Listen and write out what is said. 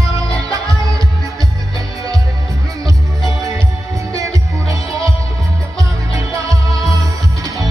Desde este temblor, no es más que sufrir de mi corazón que te ama de verdad.